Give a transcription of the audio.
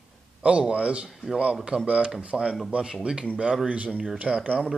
Otherwise, you're liable to come back and find a bunch of leaking batteries in your tachometer.